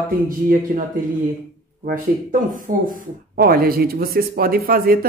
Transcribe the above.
Atendi aqui no ateliê. Eu achei tão fofo. Olha, gente, vocês podem fazer